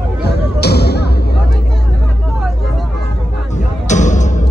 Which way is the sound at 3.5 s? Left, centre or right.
Left.